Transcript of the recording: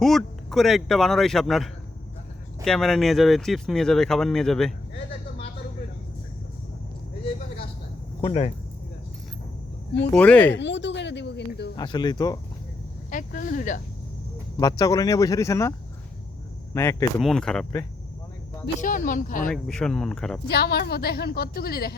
হুট করে একটা বানর এসে আপনার ক্যামেরা নিয়ে যাবে, চিপস নিয়ে যাবে, খাবার নিয়ে যাবে। কোনটায়? পরে? মুতু করে দিব কিন্তু। আসলেই তো। একটা না দুইটা। বাচ্চা কোলে নিয়ে বসে রয়েছে না? না একটাই তো মন খারাপ রে। ভীষণ মন খারাপ। অনেক ভীষণ মন খারাপ। যে আমার মতো এখন কতগুলি দেখা।